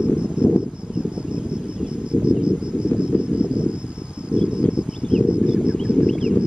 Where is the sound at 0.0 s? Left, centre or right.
Right.